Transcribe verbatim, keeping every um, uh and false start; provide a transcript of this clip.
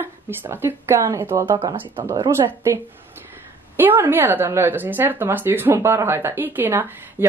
Mistä mä tykkään. Ja tuolla takana sitten on toi rusetti. Ihan mieletön löytö, siis ehdottomasti yksi mun parhaita ikinä. Ja